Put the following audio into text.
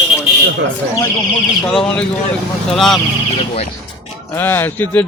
সালাম আলাইকুম। ওয়ালাইকুম আসসালাম। হ্যাঁ, শীতের।